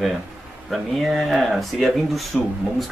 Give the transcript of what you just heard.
Pra mim seria Vim do Sul, uma música.